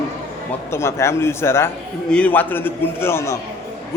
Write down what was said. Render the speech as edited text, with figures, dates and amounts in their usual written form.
మొత్తం మా ఫ్యామిలీ చూసారా? నేను మాత్రం ఎందుకు గుంటుతూనే ఉన్నాను.